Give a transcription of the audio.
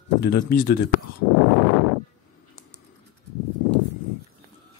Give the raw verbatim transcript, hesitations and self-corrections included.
de notre mise de départ.